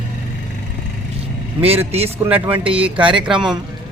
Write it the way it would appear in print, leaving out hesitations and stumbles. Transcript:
మీరు తీసుకున్నటువంటి ఈ కార్యక్రమం.